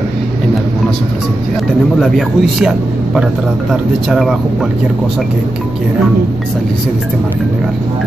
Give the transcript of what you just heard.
En algunas otras entidades. Tenemos la vía judicial para tratar de echar abajo cualquier cosa que quieran salirse de este margen legal.